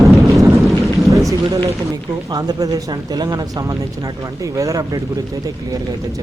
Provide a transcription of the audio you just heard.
Friends, ఈ వీడియోలో అయితే మీకు ఆంధ్రప్రదేశ్ అండ్ తెలంగాణకు సంబంధించినటువంటి వెదర్ అప్డేట్ గురించి అయితే క్లియర్గా అయితే.